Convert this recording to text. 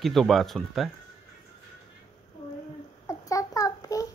की तो बात सुनता है। अच्छा, तो।